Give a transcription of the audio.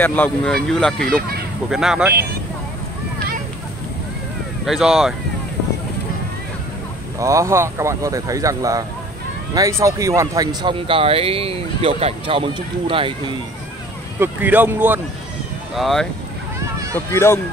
Đèn lồng như là kỷ lục của Việt Nam đấy. Đây rồi. Đó, các bạn có thể thấy rằng là ngay sau khi hoàn thành xong cái tiểu cảnh chào mừng Trung thu này thì cực kỳ đông luôn. Đấy, cực kỳ đông.